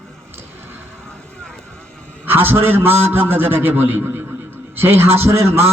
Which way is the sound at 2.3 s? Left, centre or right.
Right.